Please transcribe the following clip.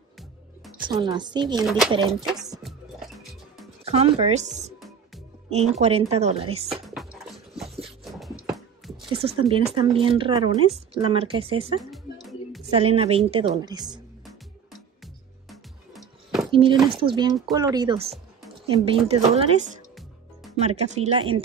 Son así, bien diferentes. Converse en 40 dólares. Estos también están bien rarones. La marca es esa. Salen a 20 dólares. Y miren estos bien coloridos. En 20 dólares. Marca Fila en